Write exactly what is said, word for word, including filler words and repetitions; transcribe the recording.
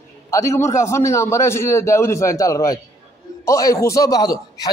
Adiga markaa fannigan barayso inay daawadii fahantaa la rabaa oo ay kuu soo baxdo.